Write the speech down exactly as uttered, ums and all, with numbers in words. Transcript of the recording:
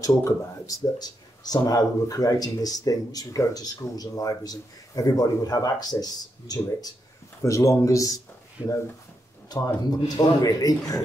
Talk about, that somehow we were creating this thing which would go into schools and libraries and everybody would have access to it for as long as, you know, time went on, really.